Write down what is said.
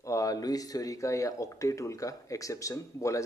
Lewis theory का या octet rule का एक्सेप्शन बोला।